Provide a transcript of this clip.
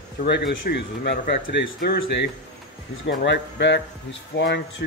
to regular shoes. As a matter of fact, today's Thursday. He's going right back. He's flying to